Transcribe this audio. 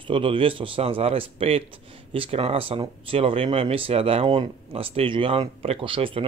100 do 200 7,5. Iskreno, ja sam cijelo vrijeme mislio da je on na stage 1 preko 600.